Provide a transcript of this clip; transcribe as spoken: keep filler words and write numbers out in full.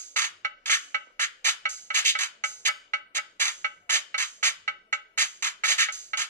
(no speech)